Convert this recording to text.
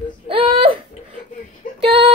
Go!